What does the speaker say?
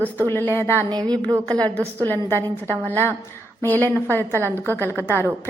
దుస్తులు లేదా navy blue colour దుస్తులను ధరించడం వల్ల మేలైన ఫలితాలు అందుకోగలుగుతారు.